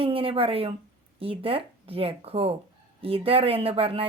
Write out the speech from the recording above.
എങ്ങനെ പറയും? ഇധർ രഖോ. ഇധർ എന്ന് പറഞ്ഞാൽ